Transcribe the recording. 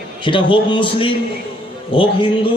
সেটা হোক মুসলিম হোক হিন্দু।